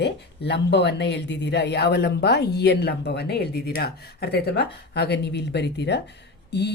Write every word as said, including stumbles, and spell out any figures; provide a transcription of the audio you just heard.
ಲಂಬವನ್ನ ಎಳ್ದಿದ್ದೀರಾ. ಯಾವ ಲಂಬ? E N ಲಂಬವನ್ನ ಎಳ್ದಿದ್ದೀರಾ. ಅರ್ಥ ಆಯ್ತಲ್ವಾ? ಆಗ ನೀವು ಇಲ್ಲಿ ಬರಿತೀರಾ ಇ.